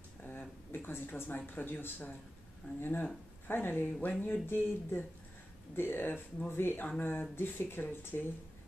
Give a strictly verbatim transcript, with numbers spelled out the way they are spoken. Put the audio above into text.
Uh, because it was my producer. And you know, finally, when you did the uh, movie on a difficulty,